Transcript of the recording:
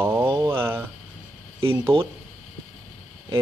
Input.